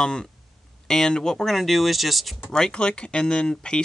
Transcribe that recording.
And what we're going to do is just right click and then paste.